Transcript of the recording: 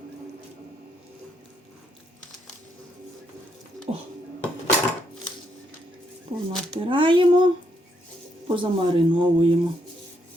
О. Понатираємо, позамариновуємо.